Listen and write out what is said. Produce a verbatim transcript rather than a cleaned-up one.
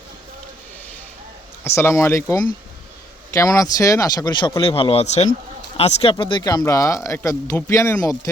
আসসালামু আলাইকুম, কেমন আছেন? আশা করি সকলেই ভালো আছেন। আজকে আপনাদেরকে আমরা একটা ধুপিয়ানের মধ্যে।